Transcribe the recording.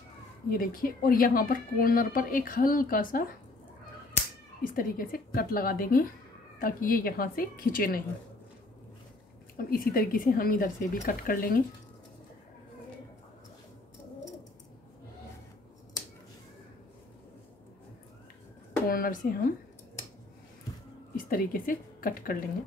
ये देखिए, और यहाँ पर कॉर्नर पर एक हल्का सा इस तरीके से कट लगा देंगे ताकि ये यहाँ से खींचे नहीं। अब इसी तरीके से हम इधर से भी कट कर लेंगे। कॉर्नर से हम इस तरीके से कट कर लेंगे।